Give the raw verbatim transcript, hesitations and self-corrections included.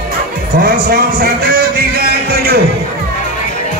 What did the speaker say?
Kosong satu tiga tujuh.